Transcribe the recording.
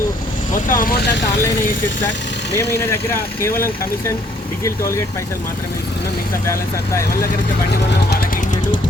మొత్తం అమౌంట్ అంతా ఆన్లైన్ చేసేది సార్. మేము ఈయన దగ్గర కేవలం commission, diesel, tollgate పైసలు మాత్రమే తీసుకున్నాం. మిగతా బ్యాలెన్స్ అంతా ఎవరి దగ్గర అయితే బండి కొన్నాం వాళ్ళకి ఇచ్చిండు.